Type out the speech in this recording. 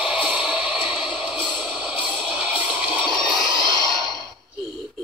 He